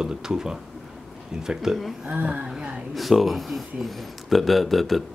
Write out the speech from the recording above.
On the tooth, infected. Ah, yeah. So you did say that. The